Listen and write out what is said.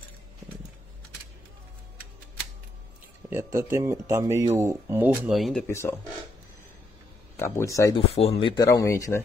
E até tá meio morno ainda, pessoal. Acabou de sair do forno, literalmente, né?